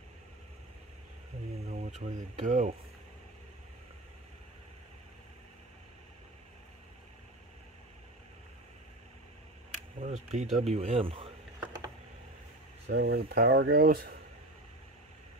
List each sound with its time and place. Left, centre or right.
1.7 s speech: right
9.9 s speech: right
12.8 s speech: right